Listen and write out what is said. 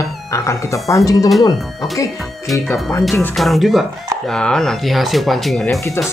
Akan kita pancing teman-teman. Oke, kita pancing sekarang juga. Dan nanti hasil pancingannya kita